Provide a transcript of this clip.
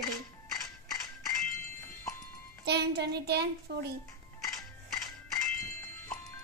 10, 20, 10, 40.